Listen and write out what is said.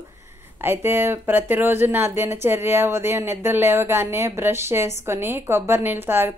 అయితే ప్రతిరోజు నా దినచర్య ఉదయం నిద్ర లేవగానే బ్రష్ చేసుకొని కొబ్బరి నీళ్ళు తాగుతాను.